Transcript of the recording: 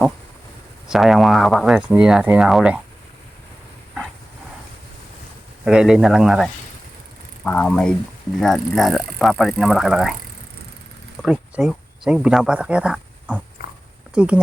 Oh, sayang mga kapakners, hindi natin nahuli. Lagay na lang natin. May papalit na malaki-laki. Pre, sa'yo, binabatak yata. Oh, sige.